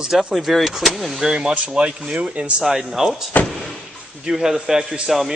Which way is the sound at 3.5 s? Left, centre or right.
Centre.